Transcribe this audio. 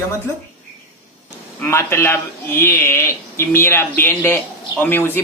क्या मतलब? मतलब ये कि मेरा बैंड है और मैं उसी।